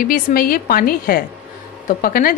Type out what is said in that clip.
भी इसमें ये पानी है। तो पकने।